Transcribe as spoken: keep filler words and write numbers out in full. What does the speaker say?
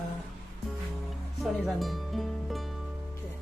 어, 선이사님.